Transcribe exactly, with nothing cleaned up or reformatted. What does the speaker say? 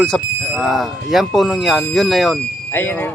Sa, ah, yan punong yan, yun na yun. Ayun.